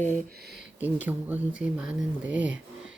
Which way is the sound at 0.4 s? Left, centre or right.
Centre.